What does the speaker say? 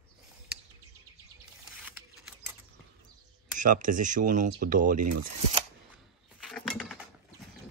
71 cu două liniuțe.